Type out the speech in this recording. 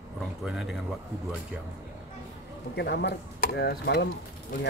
Orang tuanya dengan waktu 2 jam. Mungkin Amar ya, semalam melihat.